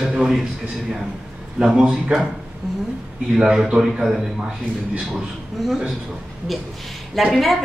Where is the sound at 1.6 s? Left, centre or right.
Centre.